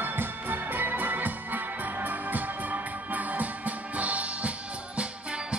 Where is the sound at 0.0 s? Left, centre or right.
Right.